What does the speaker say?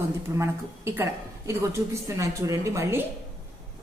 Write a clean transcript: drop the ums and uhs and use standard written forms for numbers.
ఇప్పుడు మనకు ఇక్కడ ఇదిగో చూపిస్తున్నాను చూడండి మళ్ళీ.